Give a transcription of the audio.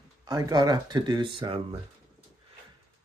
I got up to do some